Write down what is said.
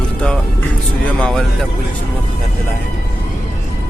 सूर्य मावळत्या पोझिशनवर झालेला आहे.